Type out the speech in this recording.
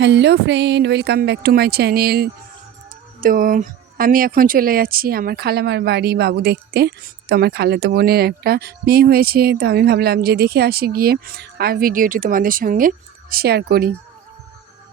Hello friend, welcome back to my channel. তো আমি এখন চলে যাচ্ছি আমার খালামার বাড়ি বাবু দেখতে। তো আমার খালাতো বোনের একটা মেয়ে হয়েছে, তো আমি ভাবলাম যে দেখে আসি গিয়ে, আর ভিডিওটি তোমাদের সঙ্গে শেয়ার করি।